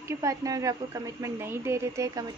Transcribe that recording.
आपके पार्टनर अगर आपको कमिटमेंट नहीं दे रहे थे, कमिटमेंट।